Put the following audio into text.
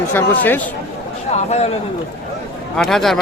সর্বশেষ 8,000।